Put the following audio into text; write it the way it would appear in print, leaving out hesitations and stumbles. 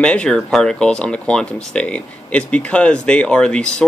Measure particles on the quantum state is because they are the